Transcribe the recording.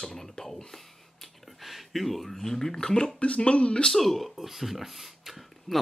Someone on the pole. You know, coming up is Melissa. You know, none.